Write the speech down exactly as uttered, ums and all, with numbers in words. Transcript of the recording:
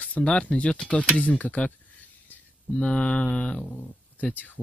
Стандартно идет такая вот резинка, как на вот этих.